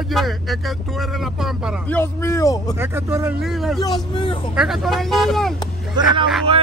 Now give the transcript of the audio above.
Oye, es que tú eres la pámpara. Dios mío. Es que tú eres el líder. Dios mío. Es que tú eres el líder. Tú eres la.